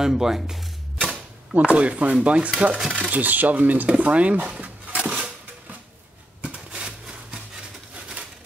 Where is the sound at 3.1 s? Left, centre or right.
Right.